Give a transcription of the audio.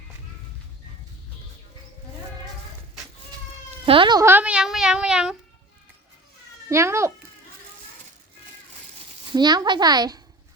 เฮ้อลูกเฮ้อ มายัง มายัง มายัง ยังลูก มายังไผใส่